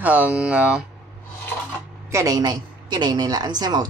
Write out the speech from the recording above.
Hơn cái đèn này. Cái đèn này là ánh sáng màu.